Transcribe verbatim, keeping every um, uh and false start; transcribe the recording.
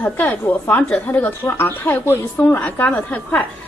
它盖住，防止它这个土壤太过于松软，干的太快。